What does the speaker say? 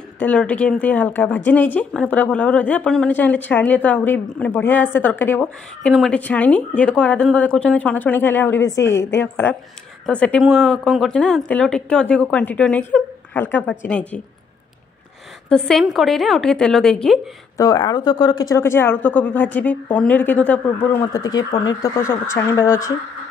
ତେଲରେ ଟିକେ ଏମିତି ହାଲକା ଭାଜି ନେଇଛି, ମାନେ ପୁରା ଭଲ ଭାବରେ ଭାଜି। ଆପଣ ମାନେ ଚାହିଁଲେ ଛାଣିଲେ ତ ଆହୁରି ମାନେ ବଢ଼ିଆ ଆସେ ତରକାରୀ ହେବ, କିନ୍ତୁ ମୁଁ ଏଠି ଛାଣିନି, ଯେହେତୁ ଖରାଦିନ ତ ଦେଖୁଛନ୍ତି, ଛଣାଛଣି ଖାଇଲେ ଆହୁରି ବେଶୀ ଦେହ ଖରାପ। ତ ସେଠି ମୁଁ କ'ଣ କରୁଛି ନା, ତେଲ ଟିକେ ଅଧିକ କ୍ୱାଣ୍ଟିଟିର ନେଇକି ହାଲକା ଭାଜି ନେଇଛି। ତ ସେମ୍ କଡ଼େଇରେ ଆଉ ଟିକେ ତେଲ ଦେଇକି ତ ଆଳୁ ତକ ରଖିଛି, ଆଳୁ ତକ ବି ଭାଜିବି। ପନିର କିନ୍ତୁ ତା ପୂର୍ବରୁ ମୋତେ ଟିକେ ପନିର ତକ ସବୁ ଛାଣିବାର ଅଛି।